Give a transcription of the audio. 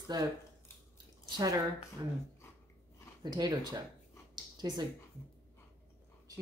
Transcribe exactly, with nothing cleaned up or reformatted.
The cheddar and potato chip. Tastes like